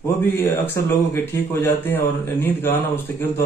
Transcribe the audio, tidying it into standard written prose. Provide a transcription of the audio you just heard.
वो भी अक्सर लोगों के ठीक हो जाते हैं और नींद का आना मुस्तकिल।